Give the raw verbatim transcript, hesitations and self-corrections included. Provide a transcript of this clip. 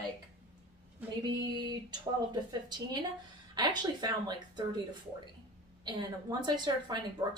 Maybe twelve to fifteen. I actually found like thirty to forty. And once I started finding books